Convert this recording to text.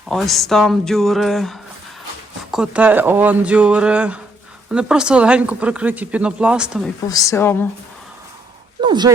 Ось там дюри, в коте он дюри. Вони просто легенько прикриті пінопластом і по всьому. Ну, вже.